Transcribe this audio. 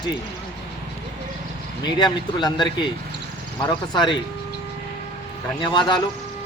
Media మిత్రులందరికీ మరొకసారి ధన్యవాదాలు.